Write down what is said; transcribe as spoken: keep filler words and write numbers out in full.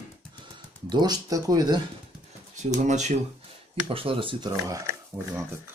Дождь такой, да? Все замочил. И пошла расти трава. Вот она так.